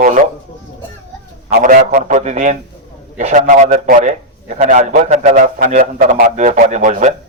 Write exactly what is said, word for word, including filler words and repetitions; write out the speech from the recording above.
হলো। আমরা এখন প্রতিদিন এশার নামাজের পরে এখানে আসবো। এখানকার যারা স্থানীয় আছেন তারা মাগরিবের পরে বসবেন।